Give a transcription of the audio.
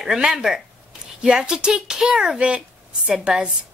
Remember, you have to take care of it, said Buzz.